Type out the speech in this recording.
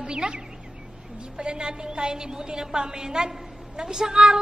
Gabi na. Hindi pala natin kaya libutin ang pamayanan ng isang araw.